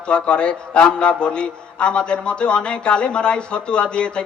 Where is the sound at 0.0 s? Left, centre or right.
Left.